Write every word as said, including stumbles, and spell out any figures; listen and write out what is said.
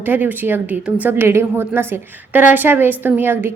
चौथ्या दिवशी अगदी तुमचं ब्लिडिंग होत नसेल तर अशा वेळेस तुम्ही अगदी.